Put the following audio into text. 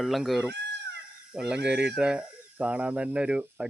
വെള്ളം കയറും. വെള്ളം കയറിയിട്ട് കാണാൻ തന്നെ ഒരു.